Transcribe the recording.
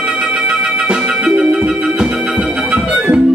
(no speech)